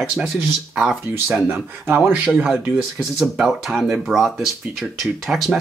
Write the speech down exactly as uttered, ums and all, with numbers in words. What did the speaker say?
Text messages after you send them. And I want to show you how to do this because it's about time they brought this feature to text messages.